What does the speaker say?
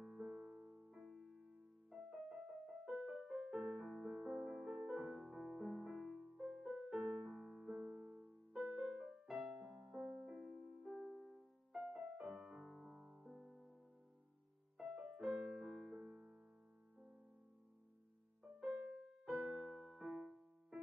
(no speech)